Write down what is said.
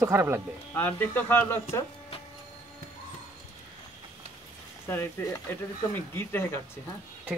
তো খারাপ লাগবে। আর দেখতেও খারাপ লাগছে। স্যার, এটা একটু আমি গিট রেখে কাটছি। হ্যাঁ। ঠিক।